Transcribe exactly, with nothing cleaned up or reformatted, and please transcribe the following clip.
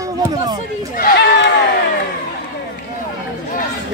Non posso dire.